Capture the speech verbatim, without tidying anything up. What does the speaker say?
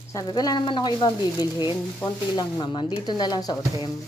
Sabi ko, wala naman ako ibang bibilhin. Konti lang naman. Dito na lang sa Utem.